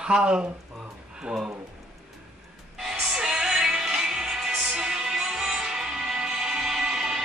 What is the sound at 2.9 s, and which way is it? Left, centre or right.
Music, centre.